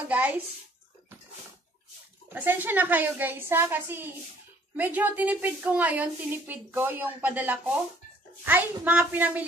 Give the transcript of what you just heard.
Guys. Pasensya na kayo guys ha, kasi medyo tinipid ko ngayon, tinipid ko yung padala ko. Ay, mga pinamili.